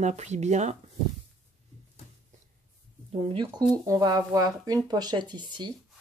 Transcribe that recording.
On appuie bien. Donc du coup, on va avoir une pochette ici.